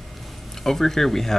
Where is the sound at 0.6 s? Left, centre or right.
Centre.